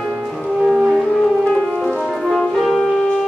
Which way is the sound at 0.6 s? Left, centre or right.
Centre.